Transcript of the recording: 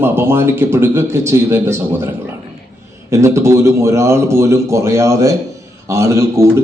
അപമാനിക്കപ്പെടുകയൊക്കെ ചെയ്ത എന്റെ സഹോദരങ്ങളാണ്. എന്നിട്ട് പോലും ഒരാൾ പോലും കുറയാതെ ആളുകൾ.